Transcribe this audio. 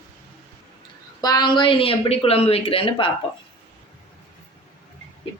வாங்க, இனி எப்படி குழம்பு வைக்கிறேன்னு பார்ப்போம்.